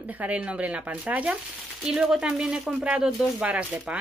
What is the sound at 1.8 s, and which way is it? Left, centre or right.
Speech, centre.